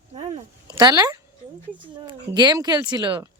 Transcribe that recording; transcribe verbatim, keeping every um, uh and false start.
না না। তাহলে গেম খেলছিল।